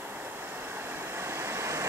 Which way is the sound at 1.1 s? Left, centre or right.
Right.